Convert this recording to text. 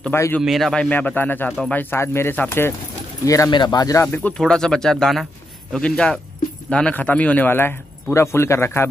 तो भाई जो मेरा भाई मैं बताना चाहता हूँ भाई, शायद मेरे हिसाब से ये रहा मेरा बाजरा, बिल्कुल थोड़ा सा बचा है दाना, क्योंकि इनका दाना ख़त्म ही होने वाला है, पूरा फुल कर रखा है।